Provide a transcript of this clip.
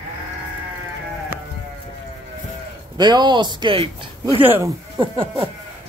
They all escaped. Look at them.